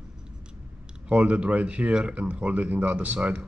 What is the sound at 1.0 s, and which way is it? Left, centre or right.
Speech, right.